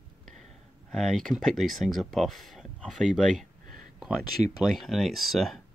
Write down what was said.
You can pick these things up off eBay quite cheaply, and it's